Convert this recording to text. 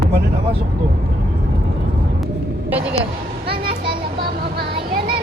Mana nak masuk tu? Dua, tiga. Mana salah mama?